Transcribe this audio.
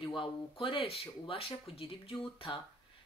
Wawe uwukoreshe ubashe kugira ibyo uta.